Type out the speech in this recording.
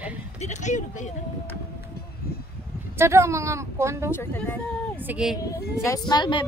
Di na kayo, na kayo na. Tsada ang mga kuan do. Sige. Sige, smile, may.